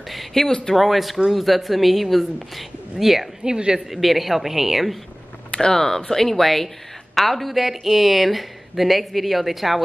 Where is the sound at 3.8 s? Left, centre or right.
Centre.